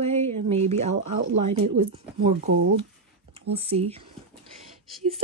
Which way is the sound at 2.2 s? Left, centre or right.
Centre.